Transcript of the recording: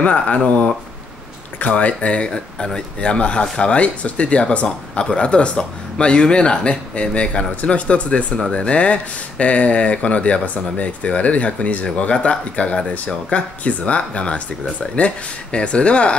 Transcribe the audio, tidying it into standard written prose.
まあ河合、ヤマハ、カワイ、そしてディアパソン、アポロアトラスと、まあ、有名なね、メーカーのうちの一つですのでね、このディアパソンの名機と言われる125型、いかがでしょうか。傷は我慢してくださいね。それでは。